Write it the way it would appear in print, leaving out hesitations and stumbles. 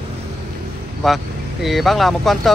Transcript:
Vâng, thì bác nào mà quan tâm.